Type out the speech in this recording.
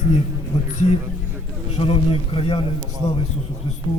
Отці, шановні краяни, слава Ісусу Христу!